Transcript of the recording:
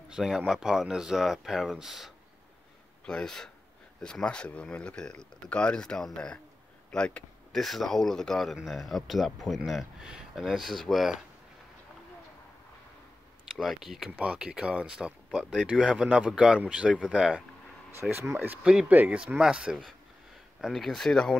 Staying at my partner's parents' place. It's massive. I mean, look at it. The garden's down there. Like, this is the whole of the garden there, up to that point there. And this is where, like, you can park your car and stuff. But they do have another garden which is over there. So it's pretty big. It's massive. And you can see the whole